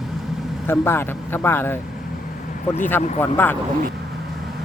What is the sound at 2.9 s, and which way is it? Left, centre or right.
Speech, left.